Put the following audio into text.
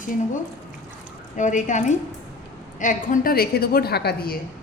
মিশিয়ে নেবো। এবার এটা আমি 1 ঘন্টা রেখে দেবো ঢাকা দিয়ে।